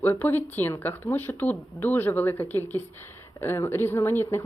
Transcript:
По відтінках, тому що тут дуже велика кількість різноманітних.